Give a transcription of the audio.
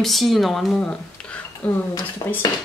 Même si normalement on reste pas ici.